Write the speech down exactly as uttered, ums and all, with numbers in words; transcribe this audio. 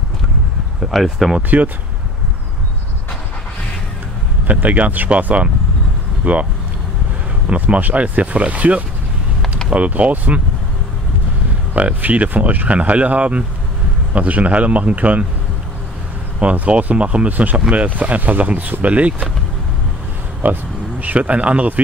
Wird alles demontiert. Fängt der ganze Spaß an. So. Und das mache ich alles hier vor der Tür. Also draußen. Weil viele von euch keine Halle haben. Was sie in der Halle machen können. Und was draußen machen müssen. Ich habe mir jetzt ein paar Sachen dazu überlegt. Also ich werde ein anderes Video.